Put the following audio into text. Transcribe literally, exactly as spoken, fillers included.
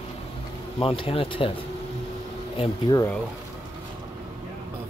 Montana Tech and Bureau of